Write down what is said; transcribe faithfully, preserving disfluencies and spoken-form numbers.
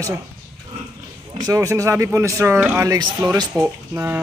So, so sinasabi po ni Sir Alex Flores po na.